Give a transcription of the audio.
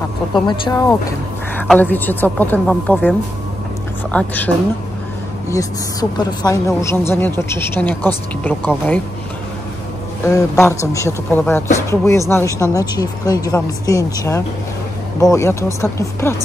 A to do mycia okien. Ale wiecie co, potem wam powiem. W Action jest super fajne urządzenie do czyszczenia kostki brukowej. Bardzo mi się to podoba. Ja to spróbuję znaleźć na necie i wkleić wam zdjęcie, bo ja to ostatnio w pracy.